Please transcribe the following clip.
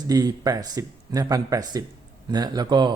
HD 80นะ1080นะแล้วก็